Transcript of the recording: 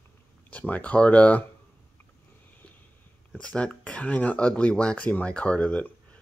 It's micarta. It's that kind of ugly waxy micarta that